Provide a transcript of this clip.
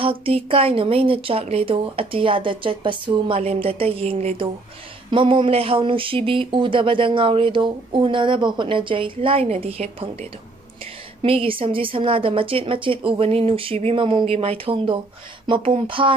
ꯃꯍꯥꯛꯇꯤ ꯀꯥꯏꯅ ꯃꯩꯅ ꯆꯥꯛꯂꯦꯗꯣ, ꯑꯇꯤꯌꯥꯗ ꯆꯠꯄꯁꯨ ꯃꯥꯂꯦꯝꯗꯇ ꯌꯦꯡꯂꯦꯗꯣ꯫ ꯃꯃꯣꯝ ꯂꯩꯍꯥꯎ ꯅꯨꯡꯁꯤꯕꯤ ꯎꯗꯕꯗ ꯉꯥꯎꯔꯦꯗꯣ, ꯎꯅꯅꯕ ꯍꯣꯠꯅꯖꯩ ꯂꯥꯏꯅꯗꯤ ꯍꯦꯛ ꯐꯪꯗꯦꯗꯣ꯫ ꯃꯤꯒꯤ ꯁꯝꯖꯤ ꯁꯝꯂꯥꯗ ꯃꯆꯦꯠ ꯃꯆꯦꯠ ꯎꯕꯅꯤ ꯅꯨꯡꯁꯤꯕꯤ ꯃꯃꯣꯝꯒꯤ ꯃꯥꯏꯊꯣꯡꯗꯣ꯫ ꯃꯄꯨꯡ ꯐꯥ꯫